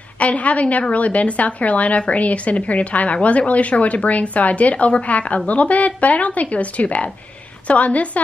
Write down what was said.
And having never really been to South Carolina for any extended period of time, I wasn't really sure what to bring, so I did overpack a little bit, but I don't think it was too bad. So on this